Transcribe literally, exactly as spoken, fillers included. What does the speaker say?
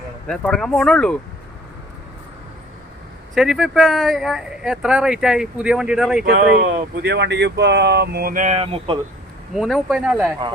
ഇത് തുടങ്ങാൻ പോണുള്ളൂ. ഷെരീഫ്, ഇപ്പൊ എ- എത്ര റേറ്റ് ആയി പുതിയ വണ്ടിയുടെ റേറ്റ് എത്രയായി? പുതിയ വണ്ടിക്ക് ഇപ്പൊ മൂന്ന് മുപ്പത്. മൂന്ന് മുപ്പതിനല്ലേ?